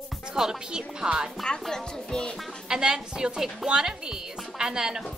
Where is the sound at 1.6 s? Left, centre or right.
Centre.